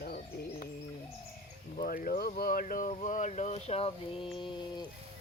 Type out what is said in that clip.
বলো বলো বলো সবে।